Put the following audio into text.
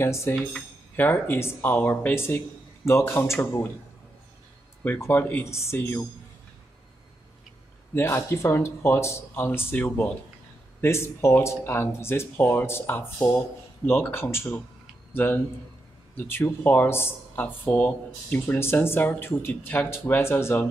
Can see here is our basic lock control board. We call it CU. There are different ports on the CU board. This port and this port are for lock control. Then the two ports are for infrared sensor to detect whether the